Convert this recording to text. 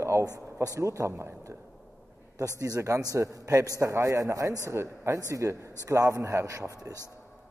Auf, was Luther meinte, dass diese ganze Päpsterei eine einzige Sklavenherrschaft ist.